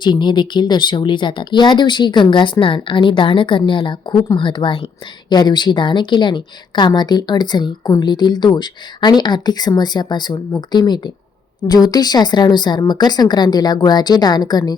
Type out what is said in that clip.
चिन्हे देखील दर्शवली जातात. या दिवशी गंगा स्नान आणि दान करण्याला खूप महत्त्व आहे. या दिवशी दान केल्याने कामातील अडचणी, कुंडलीतील दोष आणि आर्थिक समस्यापासून मुक्ती मिळते. ज्योतिषशास्त्रानुसार मकर संक्रांतीला गुळाचे दान करणे.